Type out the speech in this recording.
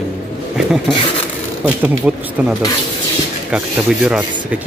Поэтому в отпуск надо как-то выбираться.